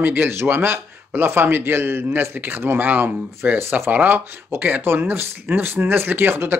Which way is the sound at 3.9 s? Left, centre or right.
Right.